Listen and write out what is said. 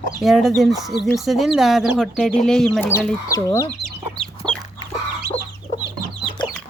2 ದಿವಸದಿಂದ ಅದರ ಹೊಟ್ಟೆಡಿಲೇ ಈ ಮರಿಗಳಿತ್ತು.